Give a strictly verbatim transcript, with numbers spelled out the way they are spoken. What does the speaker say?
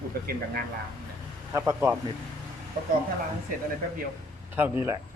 อุดประเคนกับงานล้างเนี่ย ถ้าประกอบนี่ ประกอบถ้าล้างเสร็จอะไรแป๊บเดียว เท่านี้แหละ